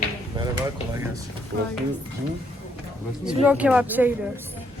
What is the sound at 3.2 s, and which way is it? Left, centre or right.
Speech, centre.